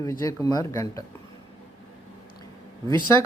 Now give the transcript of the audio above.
Vijay Kumar Ganta. Visakha.